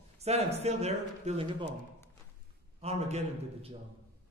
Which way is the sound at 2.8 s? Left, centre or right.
Centre.